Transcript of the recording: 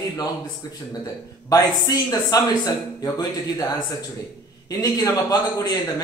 Long description method. By seeing the sum itself, you are going to give the answer today. இன்னைக்கு நம்ம பார்க்கக்கூடிய இந்த